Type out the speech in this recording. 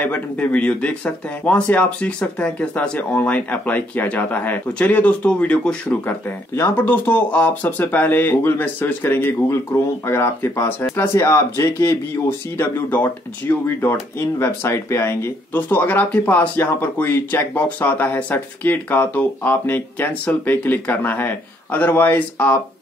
Button पे video देख सकते हैं, वहां से आप सीख सकते हैं किस तरह से ऑनलाइन अप्लाई किया जाता है। तो चलिए दोस्तों वीडियो को शुरू करते हैं। तो यहाँ पर दोस्तों आप सबसे पहले गूगल में सर्च करेंगे, गूगल क्रोम अगर आपके पास है, इस तरह से आप jkbocw.gov.in website पे आएंगे। दोस्तों अगर आपके पास यहाँ पर कोई चेक बॉक्स आता है सर्टिफिकेट का तो आपने कैंसिल पे क्लिक करना है, अदरवाइज आप